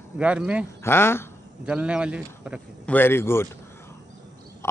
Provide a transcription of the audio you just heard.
घर में हाँ, जलने वाली रखे। Very good.